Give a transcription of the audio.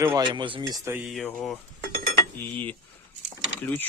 Зриваємо з міста її ключ.